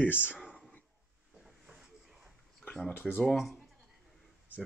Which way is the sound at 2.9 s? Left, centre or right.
Left.